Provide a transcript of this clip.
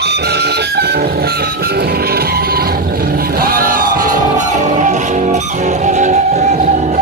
(no speech)